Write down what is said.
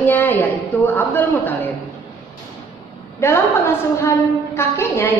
Yaitu Abdul Muthalib. Dalam pengasuhan kakeknya